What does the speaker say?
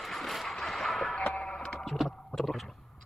지금부터 한번 맞춰보도록 하겠습니다.